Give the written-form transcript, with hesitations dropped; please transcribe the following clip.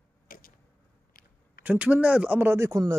تنتمنى هذا الأمر هذا يكون.